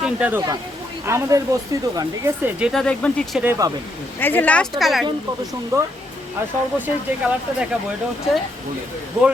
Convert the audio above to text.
তিনটা দোকান আমাদের বস্তি দোকান, ঠিক আছে? যেটা দেখবেন ঠিক সেটাই পাবেন। এই যে last colour। দেখেন কত সুন্দর। আর সর্বশেষ যে কালারটা দেখাবো এটা হচ্ছে গোল্ড।